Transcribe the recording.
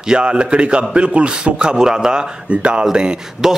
या लकड़ी का बिल्कुल सूखा बुरादा डाल दें।